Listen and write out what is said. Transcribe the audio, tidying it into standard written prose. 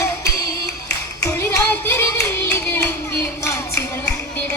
കുളിരായി തിരുവെള്ളി വിളங்கி മാച്ചികൾ വന്നിട.